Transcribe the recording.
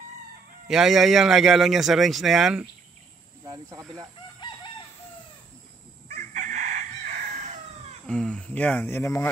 Yan, nagalang yan sa range na yan. Galing sa kabila. Yan ang mga